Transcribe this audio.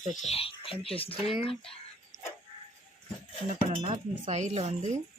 எடுத்து வச்சுட்டு என்ன பண்ணணும்னா, இந்த சைடில் வந்து.